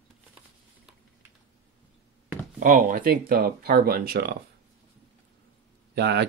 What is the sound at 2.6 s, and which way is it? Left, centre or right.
Speech, right.